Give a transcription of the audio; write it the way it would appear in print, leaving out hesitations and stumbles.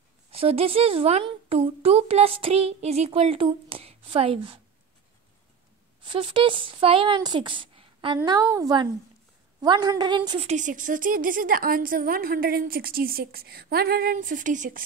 So this is 1, 2, 2 plus 3 is equal to 5. 55 and 6, and now 1. 156. So see, this is the answer, 166. 156.